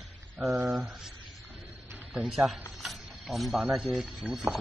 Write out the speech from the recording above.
等一下，我们把那些竹子。